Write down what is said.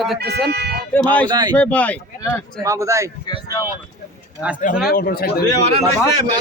দেখতেছেন। ভাই ভাই। মা কোথায়?